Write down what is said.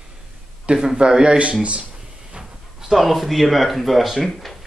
Different variations. Starting off with the American version.